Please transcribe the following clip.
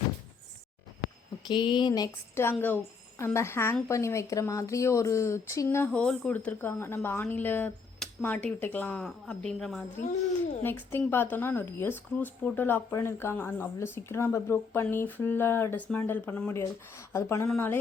Okay, next அங்கே நம்ம hang பண்ணி வைக்கிற மாதிரி ஒரு சின்ன ஹோல் கொடுத்துருக்காங்க, நம்ம ஆணியில் மாட்டி விட்டுக்கலாம் அப்படின்ற மாதிரி. நெக்ஸ்ட் திங் பார்த்தோன்னா நிறைய ஸ்க்ரூஸ் போட்டு லாக் பண்ணியிருக்காங்க. அந்த அவ்வளோ சீக்கிரம் நம்ம ப்ரோக் பண்ணி ஃபுல்லாக டிஸ்மேண்டல் பண்ண முடியாது. அது பண்ணணுன்னாலே.